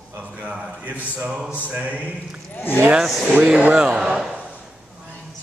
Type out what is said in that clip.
Of God? If so, say, Yes, we will.